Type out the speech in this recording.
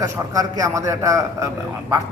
সরকারকে আমাদের একটা বার্তা।